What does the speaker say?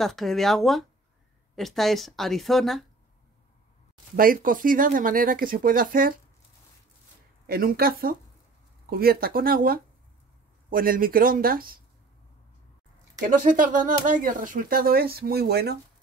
De agua, esta es Arizona. Va a ir cocida de manera que se puede hacer en un cazo, cubierta con agua, o en el microondas, que no se tarda nada y el resultado es muy bueno.